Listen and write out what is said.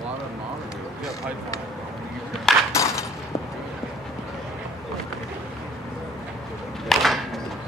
Lot of them out of You got pipeline.